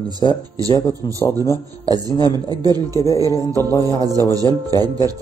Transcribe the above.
النساء؟ إجابة صادمة: الزنا من أكبر الكبائر عند الله عز وجل، فعند.